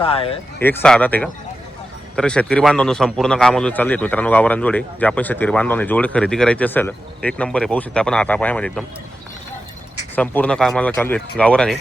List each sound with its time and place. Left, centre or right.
0.0 s speech: centre
0.6 s a man's voice: centre
10.2 s a man's voice: centre